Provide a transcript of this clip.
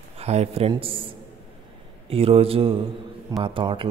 Hi friends, ఈరోజు మా తోటలో.